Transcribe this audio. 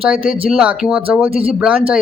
आहे ते जिल्हा किंवा जवळची जी ब्रांच आहे.